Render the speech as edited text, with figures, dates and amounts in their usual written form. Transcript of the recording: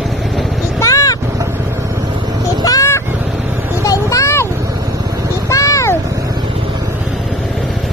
Tita! Tita! Tita Inday! Tita!